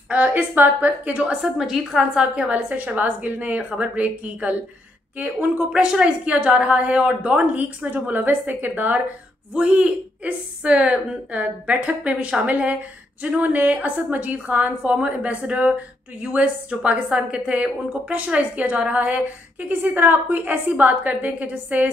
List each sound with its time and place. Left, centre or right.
0.1 s a woman's voice: right
1.4 s a woman's voice: centre
2.1 s a woman's voice: right
5.7 s a woman's voice: centre
7.8 s a woman's voice: right
9.5 s a woman's voice: right